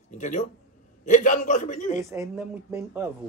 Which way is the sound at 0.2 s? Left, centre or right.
Left.